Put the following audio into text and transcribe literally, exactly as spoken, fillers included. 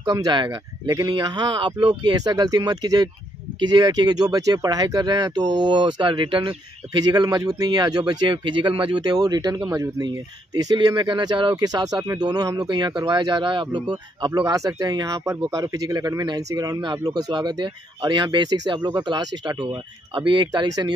कम जाएगा। लेकिन यहाँ आप लोग की ऐसा गलती मत कीजिए कीजिएगा कि जो बच्चे पढ़ाई कर रहे हैं तो वो उसका रिटर्न फिजिकल मजबूत नहीं है, जो बच्चे फिजिकल मजबूत है वो रिटर्न का मजबूत नहीं है। तो इसीलिए मैं कहना चाह रहा हूँ कि साथ साथ में दोनों हम लोग को यहाँ करवाया जा रहा है। आप लोग को आप लोग आ सकते हैं यहाँ पर Bokaro physical academy nine C ground में आप लोग का स्वागत है। और यहाँ बेसिक से आप लोग का क्लास स्टार्ट हुआ है अभी एक तारीख से।